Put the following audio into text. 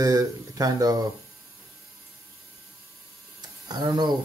Kind of, I don't know.